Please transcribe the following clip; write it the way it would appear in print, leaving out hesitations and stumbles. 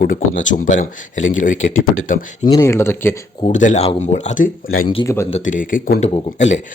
കൊടുക്കുന്ന ചുംബനം അല്ലെങ്കിൽ ഒരു കെട്ടിപ്പിടുത്തം, ഇങ്ങനെയുള്ളതൊക്കെ കൂടുതലാകുമ്പോൾ അത് ലൈംഗിക ബന്ധത്തിലേക്ക് കൊണ്ടുപോകും, അല്ലേ?